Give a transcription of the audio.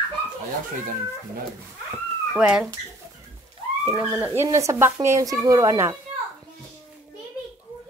I actually don't know. Well, tingnan mo na. Yun nasa back niya yun siguro, anak.